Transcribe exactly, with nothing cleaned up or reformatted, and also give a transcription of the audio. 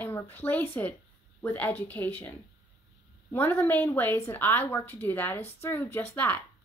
And replace it with education. One of the main ways that I work to do that is through just that,